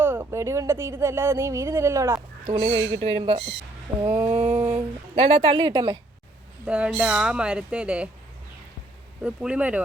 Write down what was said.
വെടികൊണ്ട തീരുന്നല്ലാതെ നീ വീഴുന്നില്ലല്ലോടാ. തുണി കഴുകിയിട്ട് വരുമ്പോൾ വേണ്ട തള്ളി കിട്ടമ്മേ. വേണ്ട ആ മരത്തേലേ, ഇത് പുളിമരോ.